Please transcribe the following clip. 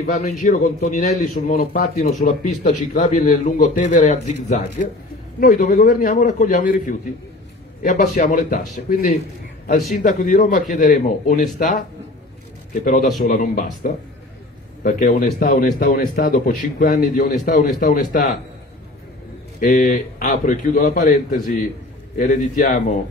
Vanno in giro con Toninelli sul monopattino sulla pista ciclabile nel Lungotevere a zigzag. Noi dove governiamo raccogliamo i rifiuti e abbassiamo le tasse. Quindi al sindaco di Roma chiederemo onestà, che però da sola non basta, perché onestà, onestà, onestà, dopo 5 anni di onestà, onestà, onestà, e apro e chiudo la parentesi, ereditiamo.